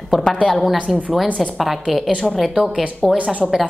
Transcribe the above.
Por parte de algunas influencers para que esos retoques o esas operaciones.